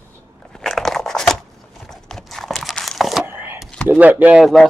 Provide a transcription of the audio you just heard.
Good luck, guys. Last.